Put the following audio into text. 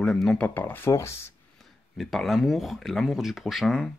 Non pas par la force, mais par l'amour, et l'amour du prochain.